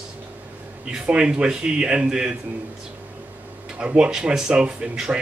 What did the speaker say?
You find where he ended, and I watch myself in train.